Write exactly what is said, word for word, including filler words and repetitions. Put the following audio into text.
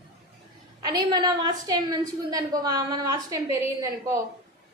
అని మన watch time మంచిగా ఉందనుకో, మన వాచ్ టైం పెరిగిందనుకో.